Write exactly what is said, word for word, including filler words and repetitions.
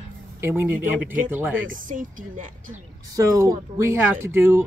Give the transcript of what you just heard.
And we need to amputate the leg. The safety net. So we have to do